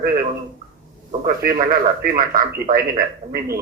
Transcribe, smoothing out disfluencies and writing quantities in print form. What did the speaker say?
เออผมก็ซื้อมาแล้วล่ะซื้อมา3-4 ใบนี่แหละมันไม่มี